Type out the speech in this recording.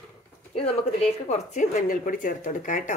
ഇനി നമുക്കിതിലേക്ക് കുറച്ച് മഞ്ഞൾപ്പൊടി ചേർത്ത് കൊടുക്കാം കേട്ടോ.